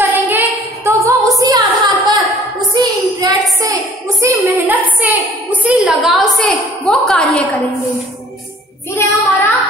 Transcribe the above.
करेंगे तो वो उसी आधार पर, उसी इंटरेस्ट से, उसी मेहनत से, उसी लगाव से वो कार्य करेंगे। फिर है हमारा।